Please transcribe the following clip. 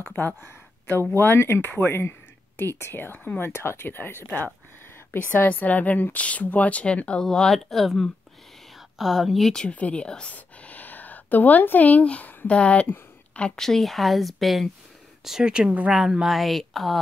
About the one important detail I want to talk to you guys about. Besides that, I've been watching a lot of YouTube videos. The one thing that actually has been searching around my